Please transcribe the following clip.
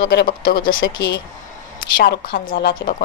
वगैरे बघतो, जसं की शाहरुख खान झाला किंवा.